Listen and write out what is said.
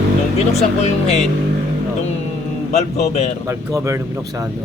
Nung binuksan ko yung head, nung valve cover, Valve cover nung binuksan.